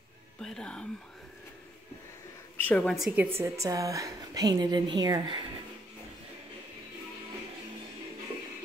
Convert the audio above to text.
But I'm sure once he gets it painted in here,